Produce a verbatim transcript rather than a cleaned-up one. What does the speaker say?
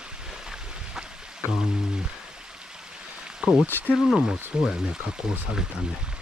ガン。これ落ちてるのもそうやね、加工されたね。